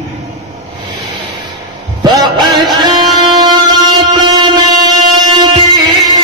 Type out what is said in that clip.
فحشر فنادى.